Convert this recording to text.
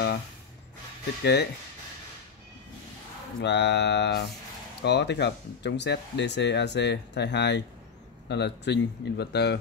Thiết kế và có tích hợp chống sét DC AC type 2, đó là string inverter.